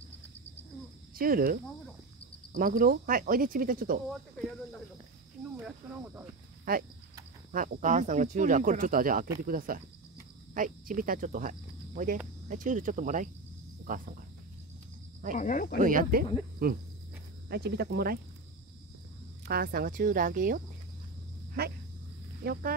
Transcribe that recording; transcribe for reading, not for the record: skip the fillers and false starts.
チュール？マグロ？はい、おいで、ちびたちょっと。終わってからやるんだけど、昨日もやってないことある。はい。はい、お母さんがチュールは、これちょっと、じゃあ開けてください。はい、ちびたちょっと、はい。おいで。はい、チュールちょっともらい。お母さんから。はい。あ、やるか。うん、やって。うん。はい、ちびたこもらい。お母さんがチュールあげようって。はい。よか。